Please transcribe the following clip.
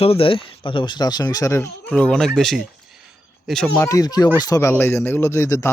সারও দেয়, পাশাপাশি রাসায়নিক সারের প্রয়োগ অনেক বেশি। এইসব মাটির কি অবস্থা হবে আল্লাহ জানে। এগুলো যদি ধান।